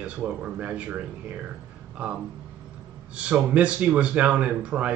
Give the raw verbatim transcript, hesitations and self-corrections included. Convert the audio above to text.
Is what we're measuring here. Um, so Misty was down in price.